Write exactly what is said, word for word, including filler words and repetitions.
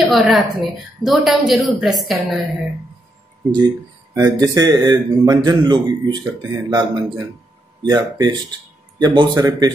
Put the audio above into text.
और रात में दो टाइम जरूर ब्रश करना है। जी, जैसे मंजन लोग यूज करते हैं, लाल मंजन या पेस्ट या बहुत सारे पेस्ट।